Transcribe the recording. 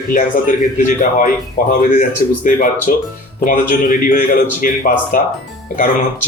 ফ্রিল্যান্সারদের ক্ষেত্রে যেটা হয়, কথা বেঁধে যাচ্ছে, বুঝতেই পারছো। তোমাদের জন্য রেডি হয়ে গেল চিকেন পাস্তা। কারণ হচ্ছে।